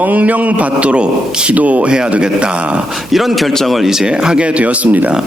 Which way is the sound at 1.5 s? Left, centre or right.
Right.